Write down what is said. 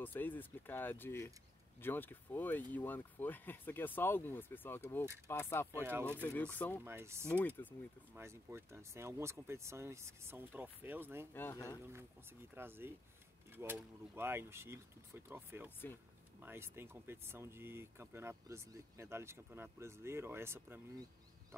Vocês explicar de onde que foi e o ano que foi. Isso aqui é só algumas, pessoal, que eu vou passar a foto de novo, você viu que são muitas, muitas. Mais importantes. Tem algumas competições que são troféus, né? E aí eu não consegui trazer, igual no Uruguai, no Chile, tudo foi troféu. Sim. Mas tem competição de campeonato brasileiro, medalha de campeonato brasileiro, ó, essa pra mim